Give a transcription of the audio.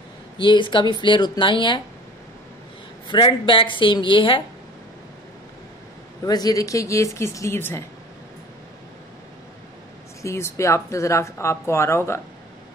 ये इसका भी फ्लेयर उतना ही है, front back same ये है। बस ये देखिए, ये इसकी स्लीव्स हैं, स्लीव्स पे आप नजर आपको आ रहा होगा।